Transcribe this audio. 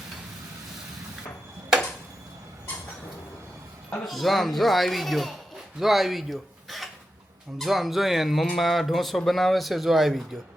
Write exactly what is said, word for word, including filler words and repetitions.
જો આમ જો આવી ગયો, જો આવી ગયો, આમ જો આમ જો, એને મમ્મા ઢોસો બનાવે છે, જો આવી ગયો.